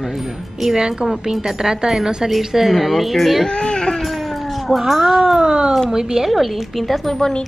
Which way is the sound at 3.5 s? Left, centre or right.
Left.